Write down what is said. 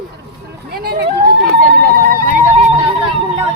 নে নে নে, দুটো। বাড়ি যাবি?